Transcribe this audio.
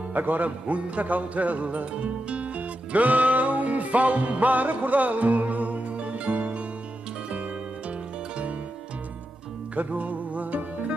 Agora muita cautela, não vá o mar acordá-lo. Canoa.